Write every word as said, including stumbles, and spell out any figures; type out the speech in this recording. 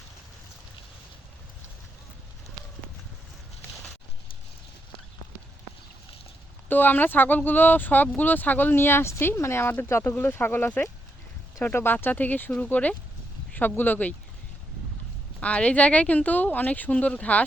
তো আমরা ছাগলগুলো, সবগুলো ছাগল নিয়ে আসছি, মানে আমাদের যতগুলো ছাগল আছে ছোট বাচ্চা থেকে শুরু করে সবগুলোকেই। আর এই জায়গায় কিন্তু অনেক সুন্দর ঘাস।